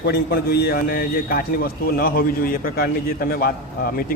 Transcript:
Recording પણ જોઈએ અને જે કાચની વસ્તુઓ ન હોવી જોઈએ, એ પ્રકારની જે તમે વાત મિટિંગ.